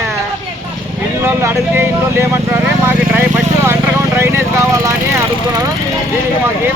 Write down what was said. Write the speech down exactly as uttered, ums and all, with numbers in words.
ఇల్లు అడిగితే ఇల్లు ఏమంటున్నారు, మాకు dry first under ground drainage కావాలని అడుగుతున్నారు. దీనికి మాకు ఏం.